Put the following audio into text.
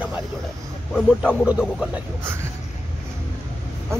મારી જોડે, પણ મોટા મોટો દગો કરી નાખ્યો.